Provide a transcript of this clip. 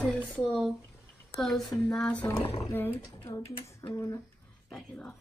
This little hose and nozzle thing. Oh geez, I wanna back it off.